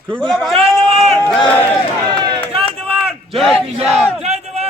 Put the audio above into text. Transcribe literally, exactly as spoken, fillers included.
જય જવાન, જય જવાન, જય કિસાન, જય જવાન.